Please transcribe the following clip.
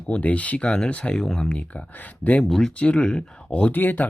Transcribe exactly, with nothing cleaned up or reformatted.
내 시간을 사용합니까? 내 물질을 어디에다가